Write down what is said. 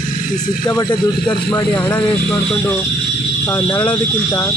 ಈ ಸಿಕ್ಕಾಪಟ್ಟೆ ದುಡ್ಡು ಖರ್ಚು ಮಾಡಿ ಹಣ ವೇಸ್ಟ್ ಮಾಡಿಕೊಂಡು ನರಳೋದಕ್ಕಿಂತ.